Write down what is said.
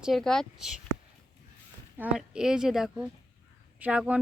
গাছ। আর এই যে দেখো ড্রাগন।